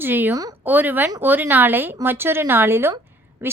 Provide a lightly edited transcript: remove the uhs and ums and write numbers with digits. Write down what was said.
ஒருவன் ஒரு நாளை மற்றொரு நாளிலும்.